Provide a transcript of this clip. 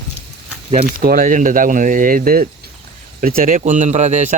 Gems college ഉണ്ട്. ഇതാക്കണത് ഇത് ഒരു ചെറിയ കുന്നിൻ പ്രദേശം.